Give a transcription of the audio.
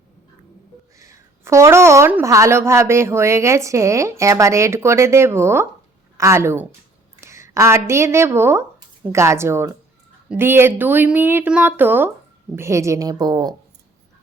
ফোড়ন ভালোভাবে হয়ে গেছে, এবার এড করে দেব আলু আর দিয়ে দেব গাজর। দিয়ে 2 মিনিট মতো ভেজে নেব।